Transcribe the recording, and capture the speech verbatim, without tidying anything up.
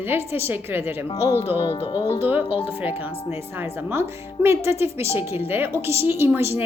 Teşekkür ederim. Oldu, oldu, oldu. Oldu frekansındayız her zaman. Meditatif bir şekilde o kişiyi imajine.